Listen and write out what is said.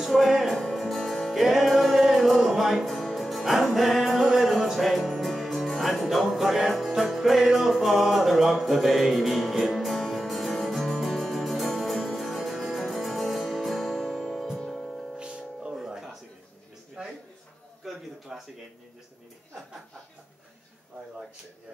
Square. Get a little white and then a little tin, and don't forget the cradle for the rock the baby in. All right. Classic ending, isn't it? Hey? Got to be the classic ending, just a minute. I liked it, yeah.